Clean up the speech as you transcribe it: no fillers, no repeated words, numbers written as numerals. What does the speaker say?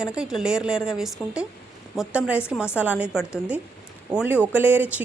కనుక ఇట్లా లేయర్ లేయర్గా వేసుకుంటే మొత్తం రైస్కి మసాలా అనేది పడుతుంది. ఓన్లీ ఒక లేయర్.